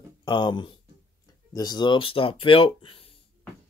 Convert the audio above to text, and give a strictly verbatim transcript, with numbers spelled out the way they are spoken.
Um, this is upstop felt.